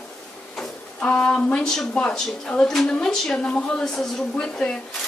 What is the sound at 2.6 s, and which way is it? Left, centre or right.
A woman's voice, centre.